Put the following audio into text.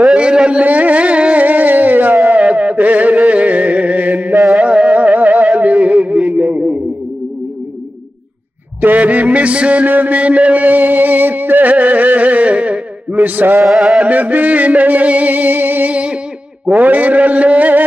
کوئی رلیا تیرے نال وی نہیں، تیری مثل وی نہیں تے مثال وی نہیں، کوئی رلیا۔